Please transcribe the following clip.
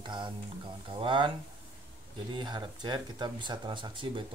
Kawan-kawan. Jadi harap chat, kita bisa transaksi by.